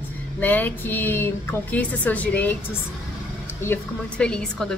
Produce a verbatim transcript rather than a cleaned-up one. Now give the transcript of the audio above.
né, que conquista seus direitos. E eu fico muito feliz quando eu